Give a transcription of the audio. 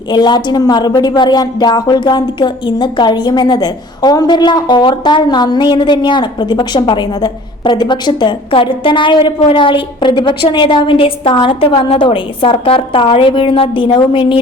എല്ലാറ്റിനും മറുപടി പറയാൻ രാഹുൽ ഗാന്ധിക്ക് ഇന്ന് കഴിയുമെന്നത് ഓം ബിർള ഓർത്താൽ നന്ന് എന്ന് തന്നെയാണ് പ്രതിപക്ഷം പറയുന്നത്. പ്രതിപക്ഷത്ത് കരുത്തനായ ഒരു പോരാളി പ്രതിപക്ഷ നേതാവിന്റെ സ്ഥാനത്ത് വന്നതോടെ സർക്കാർ താഴെ വീഴുന്ന ദിനവും എണ്ണി.